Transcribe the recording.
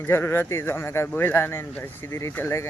જરૂર હતી તો અમે કાંઈ બોલ્યા નહીં ને ભાઈ, સીધી રીતે લઈ.